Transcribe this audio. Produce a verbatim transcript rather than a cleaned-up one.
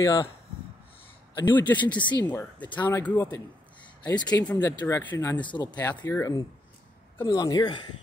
Uh, a new addition to Seymour, the town I grew up in. I just came from that direction on this little path here. I'm coming along here.